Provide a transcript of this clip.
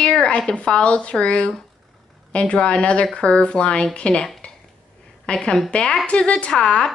Here I can follow through and draw another curved line, connect. I come back to the top.